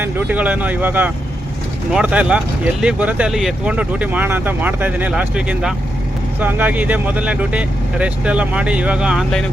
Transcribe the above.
ಡ್ಯೂಟಿಗಳೇನು ಇವಾಗ ನೋಡ್ತಾ ಇಲ್ಲ. ಎಲ್ಲಿಗೆ ಬರುತ್ತೆ ಅಲ್ಲಿ ಎತ್ಕೊಂಡು ಡ್ಯೂಟಿ ಮಾಡೋಣ ಅಂತ ಮಾಡ್ತಾಯಿದ್ದೀನಿ ಲಾಸ್ಟ್ ವೀಕಿಂದ. ಸೊ ಹಂಗಾಗಿ ಇದೇ ಮೊದಲನೇ ಡ್ಯೂಟಿ. ರೆಸ್ಟ್ ಎಲ್ಲ ಮಾಡಿ ಇವಾಗ ಆನ್ಲೈನಿಗೆ.